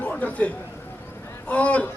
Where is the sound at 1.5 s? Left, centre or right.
Centre.